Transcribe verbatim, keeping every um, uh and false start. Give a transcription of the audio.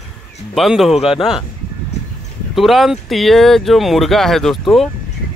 बंद होगा ना, तुरंत ये जो मुर्गा है दोस्तों।